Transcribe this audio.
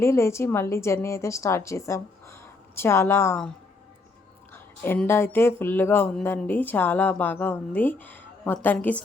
లేచి మళ్ళీ జర్నీ అయితే స్టార్ట్ చేసాం. చాలా ఎండ అయితే ఫుల్గా ఉందండి, చాలా బాగా ఉంది మొత్తానికి.